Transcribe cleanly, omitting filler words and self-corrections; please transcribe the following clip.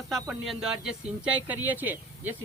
વ્યવસ્થાપનની અંદર જે સિંચાઈ કરીએ છીએ, જે.